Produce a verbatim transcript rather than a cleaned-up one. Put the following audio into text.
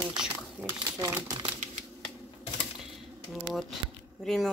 И все. Вот. Время.